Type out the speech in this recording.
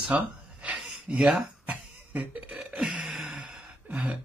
Huh? Yeah?